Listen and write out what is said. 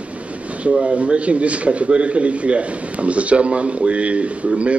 So I'm making this categorically clear. And Mr. Chairman, we remain